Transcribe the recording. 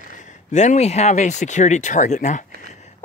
Then we have a security target. Now,